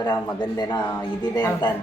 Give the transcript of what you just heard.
ಮಗಂದೇನೋ ಇದಿದೆ ಅಂತ.